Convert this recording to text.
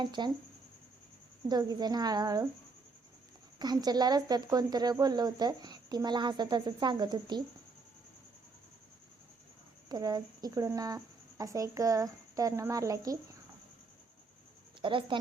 कांचन दोघीजण हळूहळू. कांचनला रस्त्यात कोणतरी बोललं होतं, ती मला हसत हसत सांगत होती. तर इकडून असं एक टर्न मारला की रस्त्याने.